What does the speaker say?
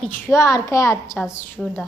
Geçiyor, arkaya atacağız şurada.